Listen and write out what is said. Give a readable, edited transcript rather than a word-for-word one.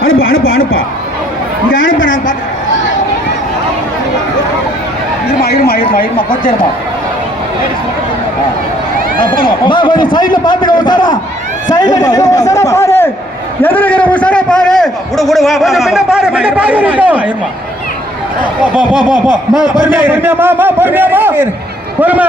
அனுப்பு அனுப்பு அனுப்பா, இங்க அனுப்ப, நான் பார்த்து. இருமா இருமா இருமா இருமா, கொஞ்சம் இருமா. போமா. கொஞ்சம் சைடுல பாத்துக்க உசாரா. சைடுல நிக்கிற உசாரா பாரு, எதிர்க்கிற உசாரா பாரு. விடு விடு, வா வா. கொஞ்சம் முன்ன பாரு, முன்ன பாரு. இருமா. போ போ போ போ போ. மா, பொறுமையா பொறுமையா மா, மா பொறுமையா மா, பொறுமை.